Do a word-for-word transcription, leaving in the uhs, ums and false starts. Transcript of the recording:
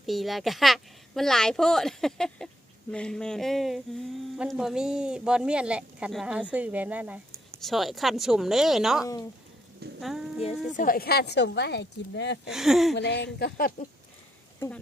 ปีละกะ มันหลายโพด แม่นแม่น เออ มันบ่มีบอนเมียนแหละคันว่าเฮาซื้อแบบนั้นนะ ช่อยขั้นชุ่มเด้เนาะ อืม อ่า เดี๋ยวสิซอยคาดสมไว้ให้กินเด้อ แมลงก่อน